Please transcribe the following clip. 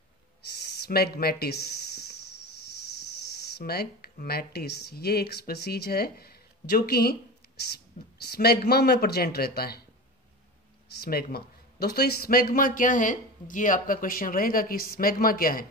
स्मेगमेटिस। स्मेगमेटिस ये एक स्पीसीज है जो कि स्मेग्मा में प्रेजेंट रहता है। स्मेग्मा दोस्तों, ये स्मेग्मा क्या है, ये आपका क्वेश्चन रहेगा कि स्मेग्मा क्या है।